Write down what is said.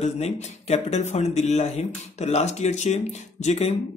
नाही. Capital fund दिलेला आहे. तर लास्ट इयरचे जे काही